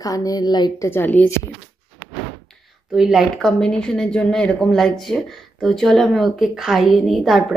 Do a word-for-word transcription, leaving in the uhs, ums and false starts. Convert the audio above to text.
এখানে লাইটটা জ্বালিয়েছি, তো এই লাইট কম্বিনেশনের জন্য এরকম লাগছে। তো চলো আমি ওকে খাইয়ে নিই, তারপরে।